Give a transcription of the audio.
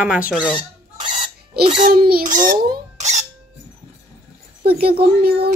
Mamá solo. ¿Y conmigo? Porque conmigo.